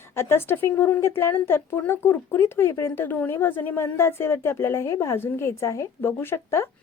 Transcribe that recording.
आता स्टफिंग भरून घेतल्यानंतर पूर्ण कुरकुरीत होईपर्यंत दोन्ही बाजूनी मंद आचेवरती आपल्याला हे भाजून घ्यायचं आहे. बघू शकता.